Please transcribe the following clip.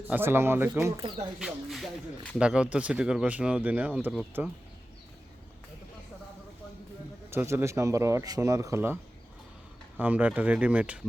আসসালামু আলাইকুম। ঢাকা উত্তর সিটি কর্পোরেশনের অধীনে অন্তর্ভুক্ত 44 নম্বর ওয়ার্ড সোনারখোলা। আমরা একটা রেডিমেড।